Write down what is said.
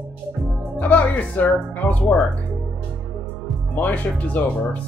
How about you, sir? How's work? My shift is over,